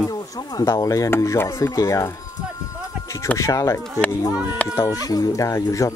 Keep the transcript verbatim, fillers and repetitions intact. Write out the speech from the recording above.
Tàu là nửa rõ sư chị à chỉ cho xa lại thì dù chỉ tàu sử dụng đa dù rõ.